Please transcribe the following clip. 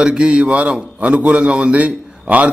వారికి ఈ వారం అనుకూలంగా ఉంది.